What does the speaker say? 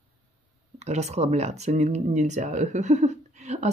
Расхламляться нельзя.